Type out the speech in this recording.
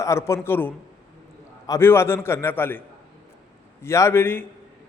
अर्पण करून अभिवादन करण्यात आले. यावेळी.